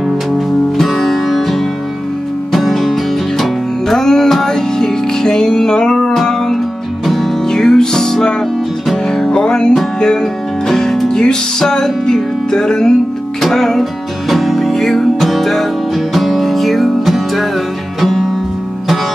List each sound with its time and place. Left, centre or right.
0.7 s music: centre
10.7 s music: centre